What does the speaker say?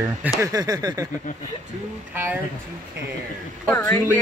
Too tired to care.